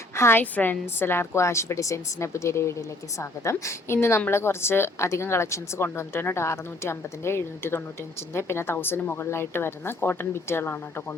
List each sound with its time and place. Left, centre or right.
0.2 s a woman's voice: left